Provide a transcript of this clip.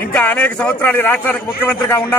ఇంకా అనేక సంవత్సరాలు ఈ రాష్ట్రానికి ముఖ్యమంత్రిగా ఉండాలి.